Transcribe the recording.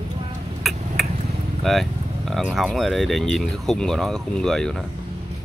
Đây, đang hóng ở đây để nhìn cái khung của nó, cái khung người của nó.